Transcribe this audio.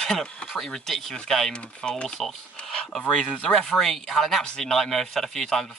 Been a pretty ridiculous game for all sorts of reasons. The referee had an absolute nightmare, I've said a few times before.